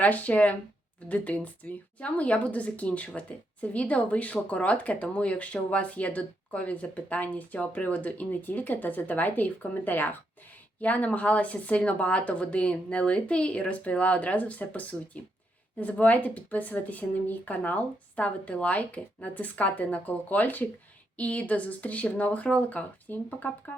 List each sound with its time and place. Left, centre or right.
0.0 s speech: left